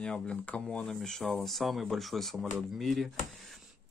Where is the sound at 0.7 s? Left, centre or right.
Centre.